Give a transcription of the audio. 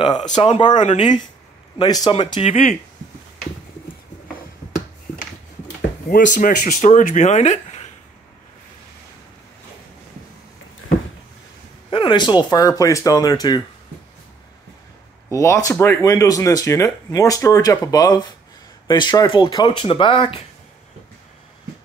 Soundbar underneath. Nice Summit TV. With some extra storage behind it. And a nice little fireplace down there too. Lots of bright windows in this unit. More storage up above. Nice trifold couch in the back.